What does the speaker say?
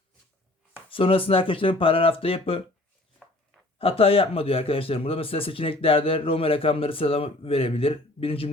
Sonrasında arkadaşlarım paragrafta yapı. Hata yapma diyor arkadaşlarım. Burada mesela seçeneklerde Roma rakamları sıralama verebilir. Birinci.